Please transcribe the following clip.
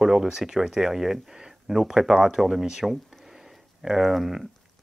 De sécurité aérienne, nos préparateurs de mission.